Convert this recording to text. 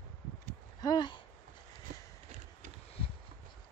เฮ้ย